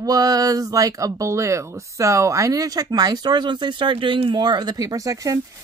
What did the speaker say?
Was like a blue. So I need to check my stores once they start doing more of the paper section.